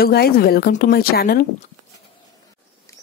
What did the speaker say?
Hello guys, welcome to my channel.